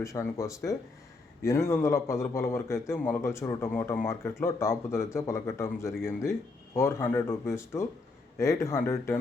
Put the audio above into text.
విషయానికి వస్తే 810 రూపాయల వరకు అయితే మొలకలచెరువు టమోటా మార్కెట్లో టాప్ ధర అయితే పలకటం జరిగింది. ₹400 to 810.